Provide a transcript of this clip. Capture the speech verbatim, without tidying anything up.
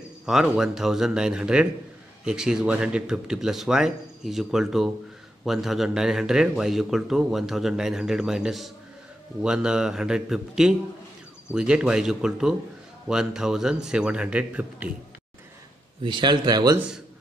or one thousand nine hundred. X is one hundred fifty plus y is equal to one thousand nine hundred. Y is equal to one thousand nine hundred minus one hundred fifty. We get y is equal to one thousand seven hundred fifty. Vishal travels.